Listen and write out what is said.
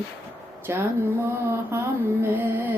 Can Muhammed.